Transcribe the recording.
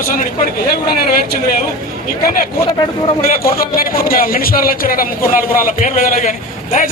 ఇప్పటికి ఏ కూడా నెరవేర్చింది లేదు. ఇక్కడనే కూతపేట దూరం కొరత ఇప్పుడు మినిస్టర్లు వచ్చారట, ముగ్గురు నలుగురు వాళ్ళ పేర్లు వేయలేదు. కానీ.